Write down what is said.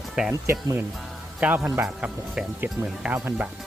679,000 บาทครับ 679,000 บาท